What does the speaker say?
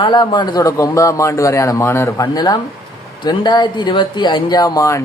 4ஆம் ஆண்டு தொடக்கம் 9ஆம் ஆண்டு வரையான மாணவர் பண்ணலாம். 2025ஆம்.